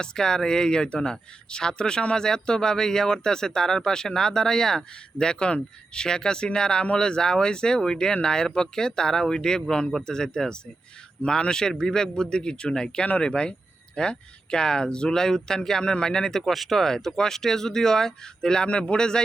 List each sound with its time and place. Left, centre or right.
0.0 s speech: centre
16.5 s speech: centre